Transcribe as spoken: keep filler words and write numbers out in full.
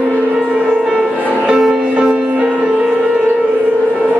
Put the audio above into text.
(no speech)